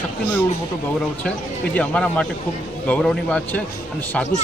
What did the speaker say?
શક્તિનું એવડું મોટું ગૌરવ છે કે જે અમારા માટે ખૂબ ગૌરવની વાત છે અને સાધુ.